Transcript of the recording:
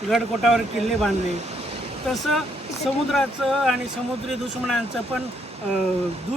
गडकोटावर किल्ले बांधले, तसं समुद्राचं आणि समुद्री दुश्मनांचं पण.